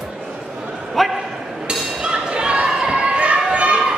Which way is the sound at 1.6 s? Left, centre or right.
Right.